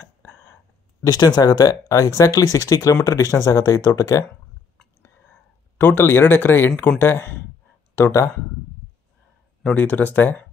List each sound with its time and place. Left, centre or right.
0.2 s a sound: left
1.0 s speech: left
5.8 s speech: left
8.0 s speech: left
9.8 s speech: left